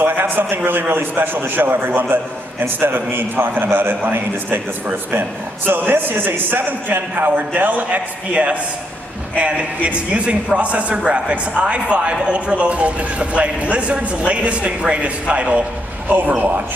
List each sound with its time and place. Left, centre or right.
0.0 s a man's voice: right
5.7 s a man's voice: right
9.4 s a man's voice: right
16.1 s a man's voice: right